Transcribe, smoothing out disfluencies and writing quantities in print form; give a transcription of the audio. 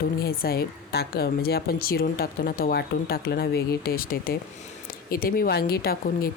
घ्यायचं आहे. म्हणजे आपण चिरून टाकतो ना, तर वाटून टाकलं ना वेगळी टेस्ट येते. इथे मी वांगी टाकून घेतली.